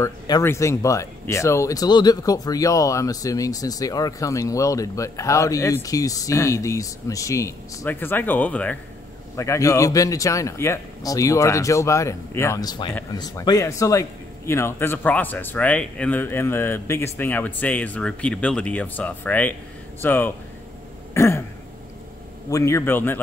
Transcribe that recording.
Everything but. Yeah. So it's a little difficult for y'all, I'm assuming, since they are coming welded, but how do you QC these machines? Like, because I go over there. Like, I go. You've been to China. Yeah. So you are the Joe Biden. Yeah. No, I'm just playing. I'm just playing. But yeah, so like, you know, there's a process, right? And the biggest thing I would say is the repeatability of stuff, right? So when you're building it,